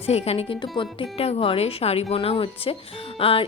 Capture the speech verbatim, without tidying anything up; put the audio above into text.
এখানে কিন্তু প্রত্যেকটা ঘরে শাড়ি বোনা হচ্ছে। আর।